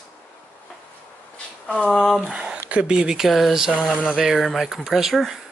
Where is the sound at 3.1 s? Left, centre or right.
Centre.